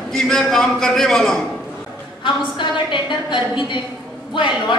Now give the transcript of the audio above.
कि मैं काम करने वाला हूँ। हम उसका अगर टेंडर कर भी दें, वो अलॉट।